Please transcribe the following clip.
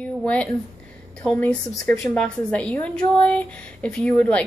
You went and told me subscription boxes that you enjoy. If you would like